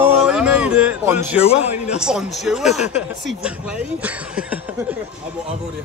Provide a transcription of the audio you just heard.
Oh, you made it. Bonjour. Bonjour. S'il vous plaît. I've already.